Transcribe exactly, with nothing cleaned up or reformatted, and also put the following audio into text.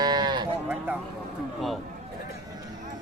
ও ভাই, দাম। ও।